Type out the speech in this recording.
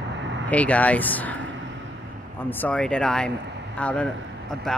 Hey guys, I'm sorry that I'm out and about.